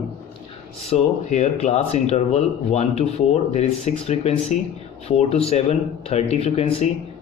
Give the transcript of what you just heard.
So here class interval 1 to 4 there is 6 frequency, 4 to 7 30 frequency,